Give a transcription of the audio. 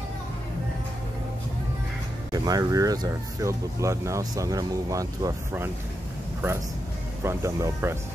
Okay, my rears are filled with blood now, so I'm gonna move on to a front press, front dumbbell press.